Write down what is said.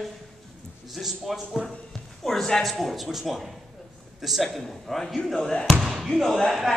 Is this sports work? Or is that sports? Which one? The second one, all right? You know that. You know that. Back.